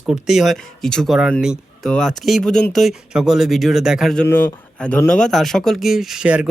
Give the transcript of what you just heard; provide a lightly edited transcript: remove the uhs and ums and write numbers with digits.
করতেই হয়, কিছু করার নেই। তো আজকে এই পর্যন্তই। সকলে ভিডিওটা দেখার জন্য ধন্যবাদ, আর সকলকে শেয়ার।